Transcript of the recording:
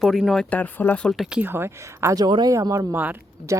পরিণয়, তার ফলাফলটা কি হয়। আজ ওরাই আমার মার যা।